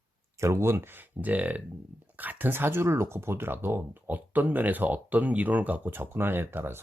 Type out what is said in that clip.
결국은 이제 같은 사주를 놓고 보더라도 어떤 면에서 어떤 이론을 갖고 접근하냐에 따라서.